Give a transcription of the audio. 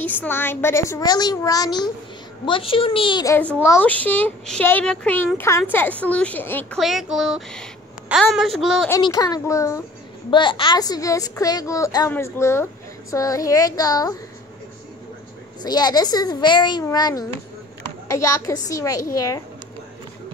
Slime, but it's really runny. What you need is lotion, shaving cream, contact solution, and clear glue, Elmer's glue, any kind of glue. But I suggest clear glue, Elmer's glue. So here it go. So yeah, this is very runny, as y'all can see right here.